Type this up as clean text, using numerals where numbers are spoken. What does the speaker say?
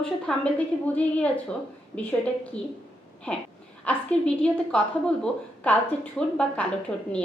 অবশ্য থাম্বনেল দেখে বুঝে গিয়েছো বিষয়টা কি। হ্যাঁ, আজকের ভিডিওতে কথা বলবো কালচে ঠোঁট বা কালো ঠোঁট নিয়ে।